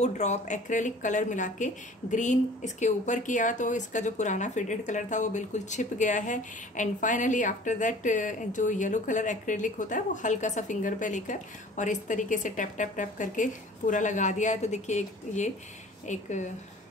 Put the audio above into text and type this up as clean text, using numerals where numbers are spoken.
Drop acrylic colour मिला के green इसके ऊपर किया, तो इसका जो पुराना फेडेड कलर था वो बिल्कुल छिप गया है। And finally after that जो yellow colour acrylic होता है वो हल्का सा फिंगर पे लेकर और इस तरीके से tap tap tap करके पूरा लगा दिया है। तो देखिए ये एक।